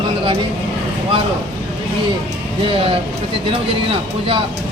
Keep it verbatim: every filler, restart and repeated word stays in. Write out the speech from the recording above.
కానీ వారు ఈ ప్రతి దినం జరిగిన పూజ.